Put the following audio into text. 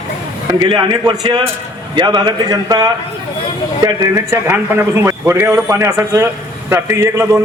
आणि गेले अनेक वर्ष या भागातली जनता त्या ड्रेनेजच्या घाण पाण्यापासून गुडघ्यावर पाणी असायचं. रात्री 1ला 2.